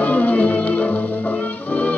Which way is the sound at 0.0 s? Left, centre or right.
Left.